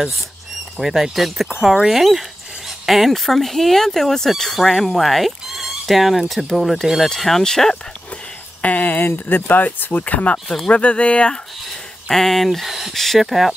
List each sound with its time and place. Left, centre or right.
0.7 s speech: centre
8.6 s speech: left
12.1 s speech: centre